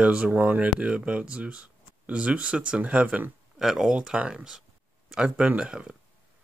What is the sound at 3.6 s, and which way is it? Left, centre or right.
Speech, centre.